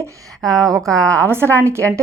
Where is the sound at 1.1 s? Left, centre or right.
Right.